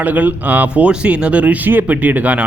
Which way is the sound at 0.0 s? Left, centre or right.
Right.